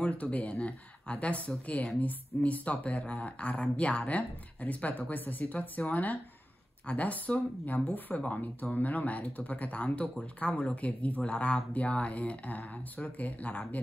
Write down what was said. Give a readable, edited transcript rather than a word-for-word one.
Molto bene, adesso che mi sto per arrabbiare rispetto a questa situazione, adesso mi abbuffo e vomito, me lo merito, perché tanto col cavolo che vivo la rabbia, solo che la rabbia